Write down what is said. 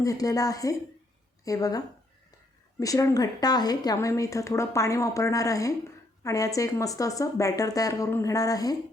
घेतलेलं आहे. हे बघा, मिश्रण घट्ट आहे, त्यामुळे मी इथं थोडं पाणी वापरणार आहे आणि याचं एक मस्त असं बॅटर तयार करून घेणार आहे.